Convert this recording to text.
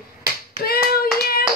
Boo you!